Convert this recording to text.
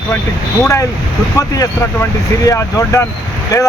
Crude oil ఉత్పత్తి చేస్తున్నటువంటి Syria, Jordan లేదా.